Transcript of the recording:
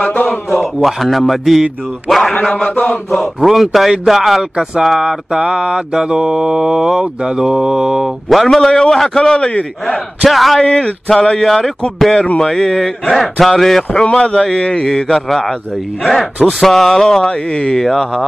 Waxna ma diido, runtay dacalka saartaa, dadow dadow. Waarmadayo waxaa kaloo la yidhi: jacayl talayaari ku beermaye, taariikh xumada iga raacday, tusaalo ha ii ahaa.